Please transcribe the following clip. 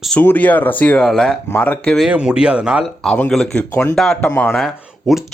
சூர்யா ரசிகர்களால் மறக்கவே முடியாத நாள், அவங்களுக்கு கொண்டாட்டமான.